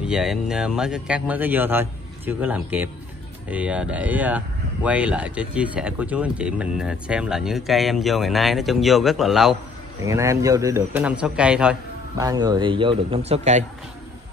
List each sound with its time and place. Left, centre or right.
0.0 s a man's voice: centre; by 13.7 s right